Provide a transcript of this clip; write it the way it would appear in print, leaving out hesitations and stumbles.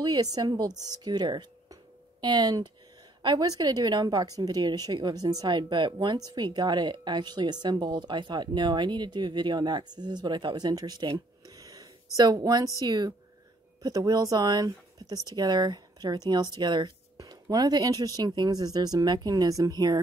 Fully assembled scooter. And I was going to do an unboxing video to show you what was inside, but once we got it actually assembled, I thought, no, I need to do a video on that because this is what I thought was interesting. So once you put the wheels on, put this together, put everything else together, one of the interesting things is there's a mechanism here.